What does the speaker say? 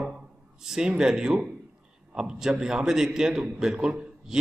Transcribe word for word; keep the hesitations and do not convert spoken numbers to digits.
Same value अब जब यहाँ पे देखते हैं तो बिल्कुल।